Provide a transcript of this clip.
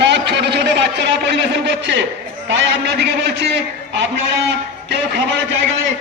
ছোট ছোট বাচ্চারা পরিবেশন করছে, তাই আপনাদেরকে বলছি আপনারা কেউ খাবারের জায়গায়।